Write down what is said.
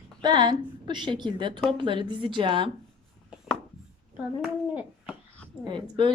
Ben bu şekilde topları dizeceğim. Bana ne? Evet, böyle.